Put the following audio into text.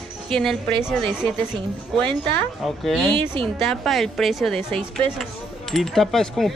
Tiene el precio de 7.50. Ok. Y sin tapa el precio de 6 pesos. Sin tapa es como